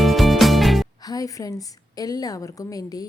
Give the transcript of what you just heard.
hi friends, എല്ലാവർക്കും എന്റെ